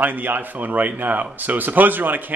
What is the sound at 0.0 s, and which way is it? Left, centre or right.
Speech, right.